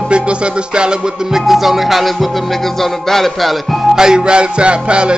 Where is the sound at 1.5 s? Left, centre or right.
Centre.